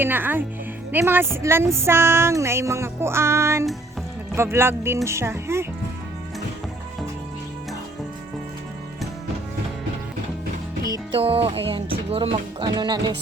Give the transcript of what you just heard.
Na ay, na mga lansang, na mga kuan. Nagba-vlog din siya. Heh. Dito, ayan, siguro mag ano na.